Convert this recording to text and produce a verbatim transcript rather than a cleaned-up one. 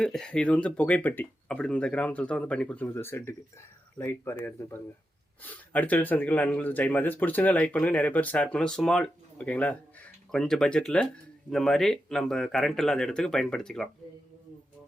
இது வந்து புகைப்பெட்டி அப்படி இந்த கிராமத்தில் தான் வந்து பண்ணி கொடுத்துருக்குது ஷெட்டுக்கு. லைட் பாருங்க, இருந்து பாருங்கள். அடுத்த வீடியோ சந்திக்கலாம். நான் உங்களுக்கு ஜெய் மாதேஷ். பிடிச்சிருந்தா லைக் பண்ணுங்கள், நிறைய பேர் ஷேர் பண்ணுங்கள். சுமால், ஓகேங்களா? கொஞ்சம் பட்ஜெட்டில் இந்த மாதிரி நம்ம கரண்ட் இல்லாத இடத்துக்கு பயன்படுத்திக்கலாம்.